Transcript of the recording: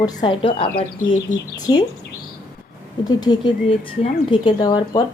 সাইডও আবার দিয়ে দিচ্ছি। এই যে ঢেকে দিয়েছিলাম, ঢেকে দেওয়ার পর।